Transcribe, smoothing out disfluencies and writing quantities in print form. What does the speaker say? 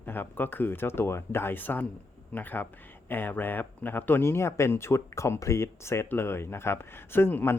นะครับ ก็คือเจ้าตัว Dyson นะครับ Airwrap นะครับ ตัวนี้เนี่ยเป็นชุด complete set เลยนะครับ ซึ่งมัน